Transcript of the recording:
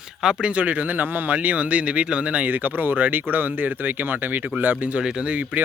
அப்படின்னு சொல்லிட்டு வந்து நம்ம மல்லியும் வந்து இந்த வீட்டில் வந்து நான் இதுக்கப்புறம் ஒரு அடி கூட வந்து எடுத்து வைக்க மாட்டேன் வீட்டுக்குள்ளே அப்படின்னு சொல்லிட்டு வந்து இப்படியே.